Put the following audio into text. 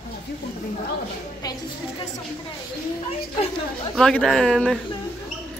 Pede explicação pra ele. Vlog da Ana.